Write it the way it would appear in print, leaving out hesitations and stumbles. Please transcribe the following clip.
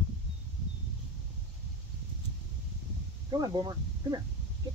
Come on, Boomer. Come here. Get.